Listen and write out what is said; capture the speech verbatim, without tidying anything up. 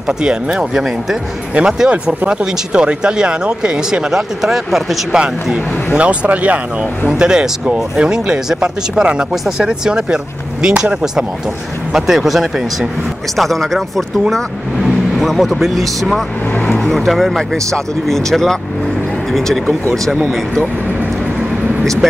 K T M ovviamente, e Matteo è il fortunato vincitore italiano che insieme ad altri tre partecipanti, un australiano, un tedesco e un inglese, parteciperanno a questa selezione per vincere questa moto. Matteo, cosa ne pensi? È stata una gran fortuna, una moto bellissima, non ci avrei mai pensato di vincerla, di vincere il concorso al momento, e spero